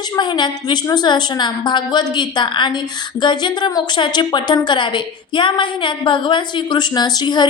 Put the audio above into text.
महिन्यात विष्णू सहस्रनाम, भागवत गीता आणि गजेंद्र मोक्षाचे पठण करावे. या महिन्यात भगवान श्रीकृष्ण, श्रीहरी.